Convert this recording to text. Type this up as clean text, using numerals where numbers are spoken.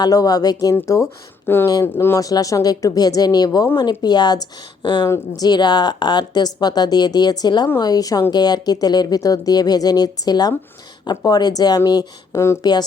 ভালোভাবে কিন্তু মশলার সঙ্গে একটু ভেজে নিব। মানে পেঁয়াজ, জিরা আর তেজপাতা দিয়ে দিয়েছিলাম, ওই সঙ্গে আর কি তেলের ভিতর দিয়ে ভেজে নিচ্ছিলাম। আর পরে যে আমি পেঁয়াজ।